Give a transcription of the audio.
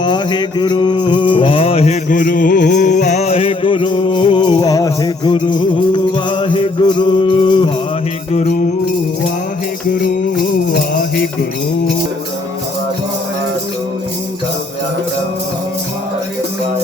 Waheguru Waheguru Waheguru Waheguru Waheguru Waheguru Waheguru Waheguru.